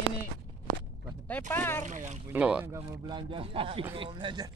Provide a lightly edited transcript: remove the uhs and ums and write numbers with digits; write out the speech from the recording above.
Ini tepar. Yang punya nggak mau belanja lagi.